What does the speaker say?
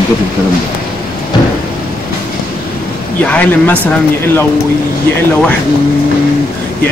كاتب الكلام ده؟ يا عالم مثلا، يا الا واحد.